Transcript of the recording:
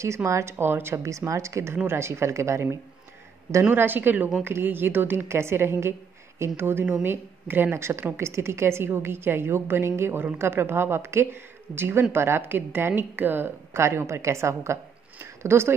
25 मार्च और 26 मार्च के धनु राशिफल के बारे में। धनु राशि के लोगों के लिए ये दो दिन कैसे रहेंगे, इन दो दिनों में ग्रह नक्षत्रों की स्थिति कैसी होगी, क्या योग बनेंगे और उनका प्रभाव आपके जीवन पर, आपके दैनिक कार्यों पर कैसा होगा। तो दोस्तों,